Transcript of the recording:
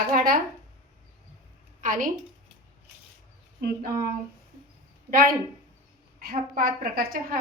आघाडा आणि डाळिंब ह्या पाच प्रकारच्या.